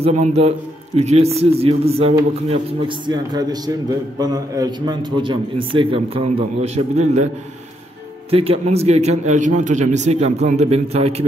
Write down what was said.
Zamanda ücretsiz yıldızname bakımı yaptırmak isteyen kardeşlerim de bana Ercüment Hocam Instagram kanalından ulaşabilirler. Tek yapmanız gereken Ercüment Hocam Instagram kanalında beni takip